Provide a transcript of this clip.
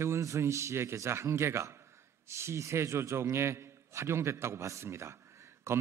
최은순 씨의 계좌 한 개가 시세 조종에 활용됐다고 봤습니다.